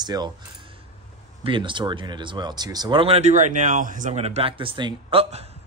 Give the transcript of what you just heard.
Still be in the storage unit as well too. So what I'm gonna do right now is I'm gonna back this thing up.